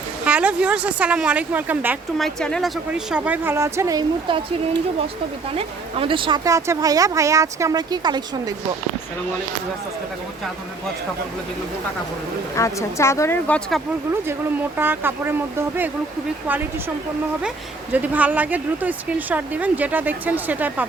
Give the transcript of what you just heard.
Hello viewers, আসসালামু আলাইকুম, welcome back to my channel. আশা করি সবাই ভালো আছেন। এই মুহূর্তে আছি রঞ্জু বস্ত্রবিতানে। আমাদের সাথে আছে ভাইয়া। ভাইয়া, আজকে আমরা কি কালেকশন দেখব? আসসালামু আলাইকুম ভিউয়ার্স, আজকে দেখাবো চাদরের গজ কাপড়গুলো, যেগুলো মোটা কাপড়গুলো। আচ্ছা, চাদরের গজ কাপড়গুলো যেগুলো মোটা কাপড়ের মধ্যে হবে, এগুলো খুবই কোয়ালিটি সম্পন্ন হবে। যদি ভাল লাগে দ্রুত স্ক্রিনশট দিবেন, যেটা দেখছেন সেটাই পাবেন।